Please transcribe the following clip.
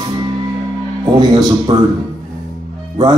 Only as a burden. Rather